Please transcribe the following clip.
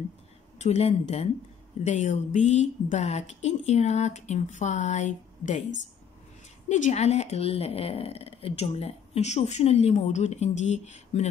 To London. They'll be back in Iraq in 5 days. نجي على الجملة، نشوف شنو اللي موجود عندي من.